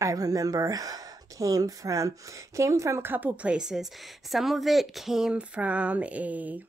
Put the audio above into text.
I remember came from a couple places. Some of it came from a